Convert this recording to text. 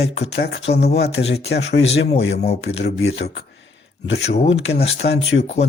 Дядько так планувати життя, що й зимою мав підробіток. До чугунки на станцію.